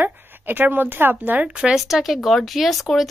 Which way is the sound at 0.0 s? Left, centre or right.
Right.